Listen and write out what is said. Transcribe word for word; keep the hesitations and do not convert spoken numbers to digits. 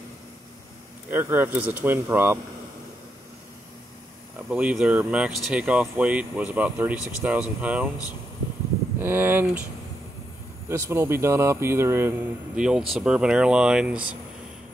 Aircraft is a twin prop. I believe their max takeoff weight was about thirty-six thousand pounds. And this one will be done up either in the old Suburban Airlines.